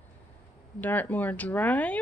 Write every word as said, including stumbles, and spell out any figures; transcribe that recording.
Dartmoor Drive.